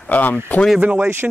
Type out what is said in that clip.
Plenty of ventilation.